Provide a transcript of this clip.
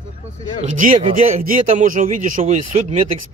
Где это можно увидеть, что вы судмедэксперт?